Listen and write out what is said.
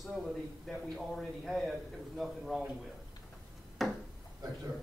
Facility that we already had that there was nothing wrong with. Thanks, sir.